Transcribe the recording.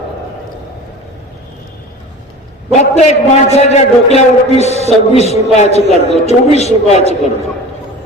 प्रत्येक माणसाच्या डोक्यावरती 26 रुपयाचं कर्ज, 24 रुपयाचं कर्ज.